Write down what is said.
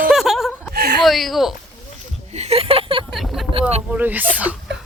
뭐 이거 뭐야 모르겠어.